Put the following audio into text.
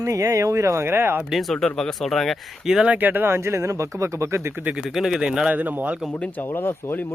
ஏன் என் உயிரை வாங்குற அப்படின்னு சொல்லிட்டு ஒரு பக்கம் சொல்கிறாங்க. இதெல்லாம் கேட்டதான் அஞ்சலி இருந்து பக்கு பக்கு பக்கு திக்கு திக்கு திக்குன்னு இருக்குது. என்னடா இது, நம்ம வாழ்க்கை முடிஞ்சு, அவ்வளோதான் சோழி.